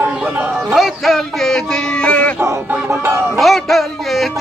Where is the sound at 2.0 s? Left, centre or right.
Centre.